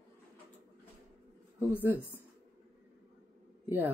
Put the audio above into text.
Who's this? Yeah.